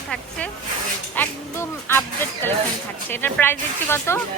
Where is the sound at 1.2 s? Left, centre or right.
Centre.